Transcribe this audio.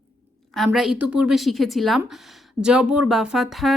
আমরা ইতিপূর্বে শিখেছিলাম জবর বা ফাতহার।